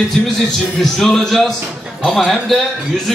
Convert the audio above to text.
Milletimiz için güçlü olacağız ama hem de yüzü.